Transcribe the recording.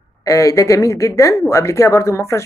ده جميل جدا. وقبل كده برضو المفرش.